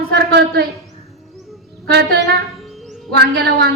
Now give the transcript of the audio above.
संसार कळतोय, कळतोय ना? वांग्याला वांग.